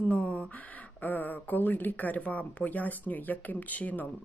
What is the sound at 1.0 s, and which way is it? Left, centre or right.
Speech, left.